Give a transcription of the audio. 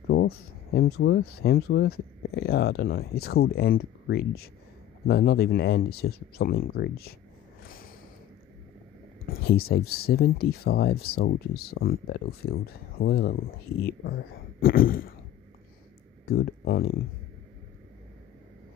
Hemsworth? Hemsworth? Yeah, I don't know. It's called End Ridge. No, not even End, it's just something Ridge. He saved 75 soldiers on the battlefield. What a little hero. Good on him.